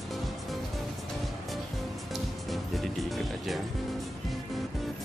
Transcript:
Jadi diikat aja.